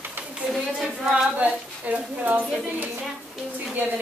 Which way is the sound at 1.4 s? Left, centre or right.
Right.